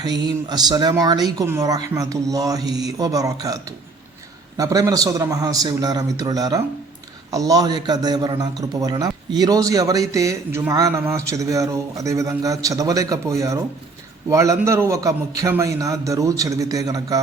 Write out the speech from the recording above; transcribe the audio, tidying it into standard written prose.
అస్సలాము అలైకుం వరహ్మతుల్లాహి వబరకాతు. నా ప్రేమైన సోదర మహాశివులారా, మిత్రులారా, అల్లాహ్ యొక్క దయవలన కృప వలన ఈరోజు ఎవరైతే జుమా నమాజ్ చదివారో, అదేవిధంగా చదవలేకపోయారో వాళ్ళందరూ ఒక ముఖ్యమైన దరూద్ చదివితే గనక.